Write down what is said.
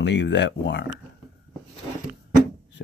Leave that wire.